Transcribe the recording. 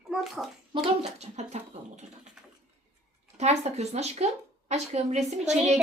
Motor. Motor mu takacaksın? Hadi tak bakalım motoru tak. Ters takıyorsun aşkım. Aşkım, resim içeriye.